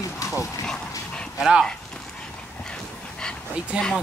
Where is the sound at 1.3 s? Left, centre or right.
Centre.